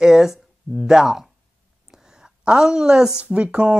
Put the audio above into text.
is down. Unless we